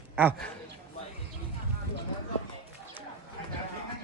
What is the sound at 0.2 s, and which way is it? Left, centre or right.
Speech, centre.